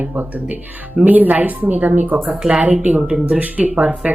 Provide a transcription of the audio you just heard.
అయిపోతుంది. మీ లైఫ్ మీద మీకు ఒక క్లారిటీ ఉంటుంది, దృష్టి పర్ఫెక్ట్.